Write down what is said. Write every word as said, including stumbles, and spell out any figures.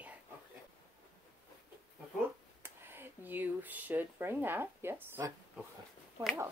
Okay. This one? You should bring that, yes. Okay. What else?